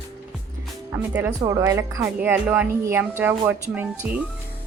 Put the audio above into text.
आम्ही त्याला सोडवायला खाली आलो आणि ही आमच्या वॉचमॅनची.